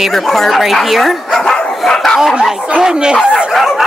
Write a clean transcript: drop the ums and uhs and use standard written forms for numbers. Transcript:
Favorite part right here. Oh my goodness.